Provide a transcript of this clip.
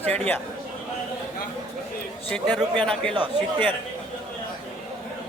શેડિયા 70 રૂપિયાના કિલો, 70.